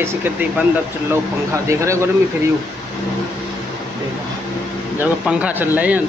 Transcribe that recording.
AC कर दी बंद, अब चल रहा पंखा, देख रहे हो गर्मी फिर यूँ देखो जब पंखा चल रहा है।